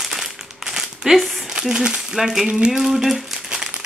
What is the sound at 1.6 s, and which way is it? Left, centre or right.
Speech, centre.